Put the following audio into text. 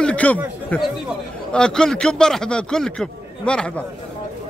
كلكم كلكم مرحبا، كلكم مرحبا.